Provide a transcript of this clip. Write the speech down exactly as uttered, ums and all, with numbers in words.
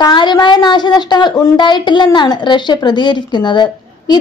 കാര്യമായ നാശനഷ്ടങ്ങൾ ഉണ്ടായിട്ടില്ലെന്നാണ് റഷ്യ പ്രതികരിക്കുന്നത്.